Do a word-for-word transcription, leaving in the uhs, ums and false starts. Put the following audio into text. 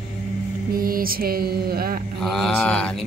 มีเชื้ออัน อ่า นี้มีเชื้อ อันนี้